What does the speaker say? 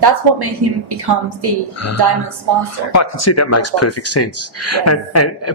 That's what made him become the diamond sponsor. I can see that makes perfect sense. Yes. And